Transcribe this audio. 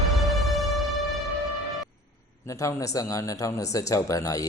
2025-2026 ဘဏ္ဍာရေး။